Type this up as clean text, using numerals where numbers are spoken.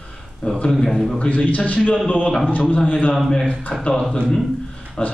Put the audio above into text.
그런 게 아니고 그래서 2007년도 남북 정상회담에 갔다 왔던.